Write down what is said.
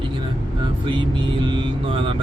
ഇങ്ങനെ free meal എന്നോ ഏതാണ്ട്.